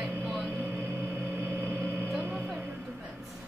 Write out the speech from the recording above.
One. Don't know if I heard the vents.